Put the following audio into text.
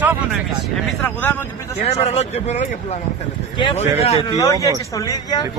Σαξόφωνο εμείς. Εμείς τραγουδάμε ό,τι πει το Και είναι σαξόφωνο. μερολόγια και μερολόγια πουλάμε αν θέλετε. Και έχουμε Ξέρετε τι όμως; μερολόγια και στολίδια.